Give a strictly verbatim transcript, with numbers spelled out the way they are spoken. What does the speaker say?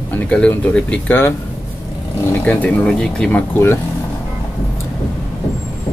Manakala untuk replika menggunakan teknologi Climacool lah.